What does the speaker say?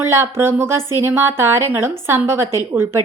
പ്രമുഖ സിനിമാ താരങ്ങളും സംഭവത്തിൽ ഉൾപ്പെട്ടു.